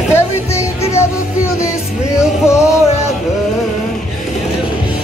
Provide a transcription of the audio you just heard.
Everything could ever feel this real forever.